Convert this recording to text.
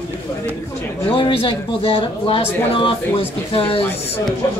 The only reason I could pull that last one off was because